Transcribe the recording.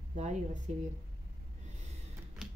Dar y recibir.